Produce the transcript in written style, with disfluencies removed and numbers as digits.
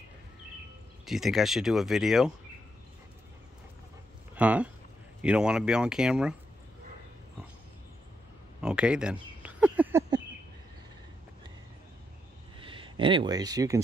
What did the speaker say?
Do you think I should do a video? Huh? You don't want to be on camera? Okay then. Anyways, you can